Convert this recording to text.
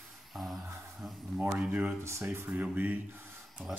The more you do it, the safer you'll be, the less